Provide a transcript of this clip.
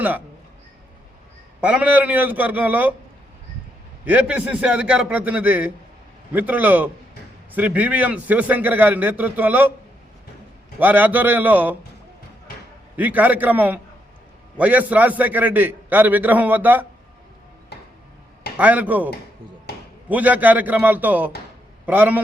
పలమనేరు నియోజకవర్గంలో ఏపీసీసీ అధికార ప్రతినిధి మిత్రులు శ్రీ బివిఎం శివశంకర్ గారి నేతృత్వంలో వారి ఆధ్వర్యంలో ఈ కార్యక్రమం వైఎస్ రాజశేఖర రెడ్డి గారి విగ్రహం వద్ద ఆయనకు పూజా కార్యక్రమాలతో ప్రారంభం.